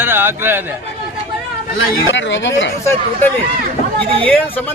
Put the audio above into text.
ಆಗ್ರಹ ಇದೆ. ಅಲ್ಲ, ಈಗ ಟೋಟಲಿ ಇದು ಏನ್ ಸಂಬಂಧ?